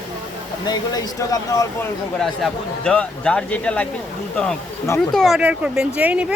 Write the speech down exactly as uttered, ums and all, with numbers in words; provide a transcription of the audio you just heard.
আপনার এগুলো স্টক আপনার অল্প অল্প করে আছে আপু, যা- যার যেটা লাগবে দ্রুত নক করতে হবে। দ্রুত অর্ডার করবেন, যেই নেবেন।